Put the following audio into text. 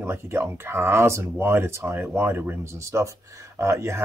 like you get on cars and wider tire, wider rims and stuff. You